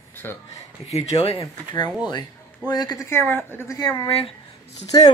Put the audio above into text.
So, aka Joey and Peter and Wooly. Wooly, look at the camera. Look at the camera, man. So today